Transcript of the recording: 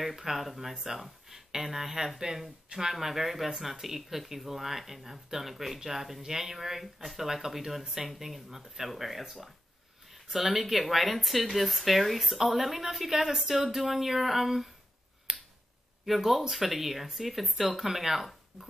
Very proud of myself. And I have been trying my very best not to eat cookies a lot, and I've done a great job in January. I feel like I'll be doing the same thing in the month of February as well. So let me get right into this very, oh, let me know if you guys are still doing your goals for the year. See if it's still coming out.